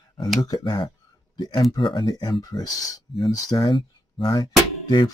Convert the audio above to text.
And look at that, the Emperor and the Empress. You understand, right? They've